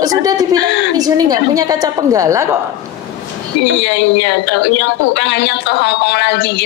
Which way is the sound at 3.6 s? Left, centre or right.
Left.